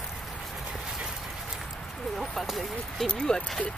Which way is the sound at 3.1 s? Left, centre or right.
Left.